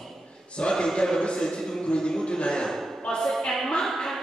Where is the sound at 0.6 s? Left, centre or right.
Left.